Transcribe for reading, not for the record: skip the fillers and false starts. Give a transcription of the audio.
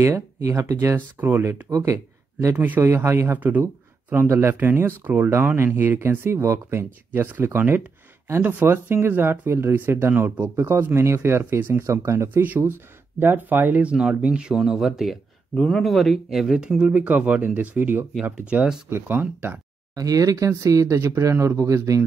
Here you have to just scroll it. Okay, let me show you how you have to do. From the left menu, scroll down and here you can see workbench. Just click on it. And the first thing is that we'll reset the notebook, because many of you are facing some kind of issues that file is not being shown over there. Do not worry, everything will be covered in this video. You have to just click on that. Now here you can see the Jupyter Notebook is being